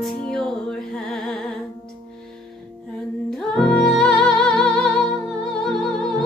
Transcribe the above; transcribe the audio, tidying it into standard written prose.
Your hand and I.